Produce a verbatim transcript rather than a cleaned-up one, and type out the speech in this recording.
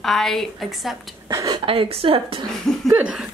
I accept. I accept. Good.